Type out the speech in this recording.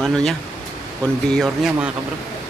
Ano niya, conveyor niya mga kabro.